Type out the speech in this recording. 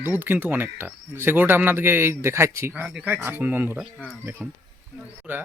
দুধ কিন্তু অনেকটা। সে গরুটা আপনাদেরকে এই দেখাচ্ছি। হ্যাঁ, দেখাচ্ছি। আসুন বন্ধুরা, দেখুন।